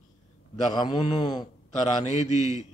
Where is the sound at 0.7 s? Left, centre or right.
Centre.